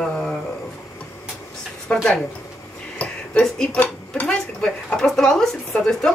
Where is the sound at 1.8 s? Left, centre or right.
Centre.